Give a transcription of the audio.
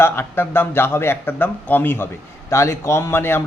আটটার দাম যা হবে একটার দাম কমই হবে। তাহলে কম মানে আমরা